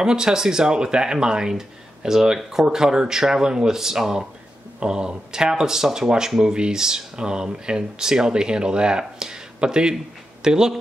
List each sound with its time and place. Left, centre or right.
0.0 s speech: right
4.7 s speech: right